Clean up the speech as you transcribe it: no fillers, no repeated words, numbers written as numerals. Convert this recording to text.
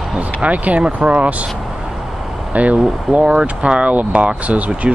I came across a large pile of boxes, which